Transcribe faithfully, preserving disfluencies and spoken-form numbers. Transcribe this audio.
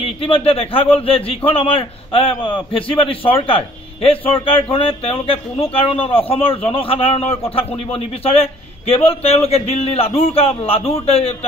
ইতিমধ্যে দেখা গ'ল যে যিখন আমাৰ ফেচিবাদী চৰকাৰ, এই চৰকাৰখনে তেওঁলোকে কোনো কাৰণত অসমৰ জনসাধাৰণৰ কথা শুনিব নিবিচাৰে। কেৱল তেওঁলোকে দিল্লী লাডুৰ লাডুৰ।